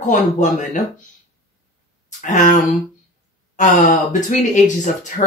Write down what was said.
Woman between the ages of